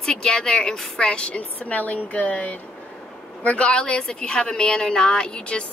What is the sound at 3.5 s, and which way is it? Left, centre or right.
A woman's voice, left.